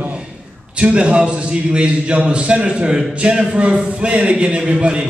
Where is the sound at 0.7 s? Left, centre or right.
Right.